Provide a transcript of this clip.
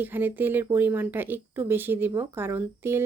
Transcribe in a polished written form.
এখানে তেলের পরিমাণটা একটু বেশি দিব, কারণ তেল